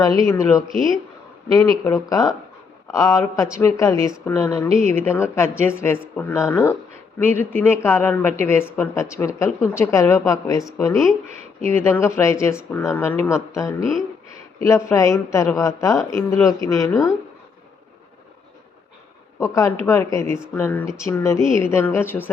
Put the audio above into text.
మళ్ళీ ఇందులోకి నేను ఇక్కడ ఒక 6 పచ్చిమిరపకాయలు తీసుకున్నానండి. ఈ విధంగా కట్ చేసి వేసుకున్నాను. మీరు తినే కారాన్ని బట్టి వేసుకొని పచ్చిమిరపకాయలు, కొంచెం కరివేపాకు వేసుకొని ఈ విధంగా ఫ్రై చేసుకుందామండి మొత్తాన్ని. ఇలా ఫ్రై అయిన తర్వాత ఇందులోకి నేను ఒక అంటుమామిడికాయ తీసుకున్నానండి, చిన్నది. ఈ విధంగా చూసారు.